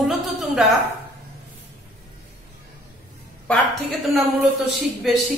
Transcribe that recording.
মূলত তোমরা পাঠ থেকে তোমরা মূলত শিখবে।